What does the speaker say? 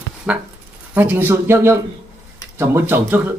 那金叔要怎么走这个？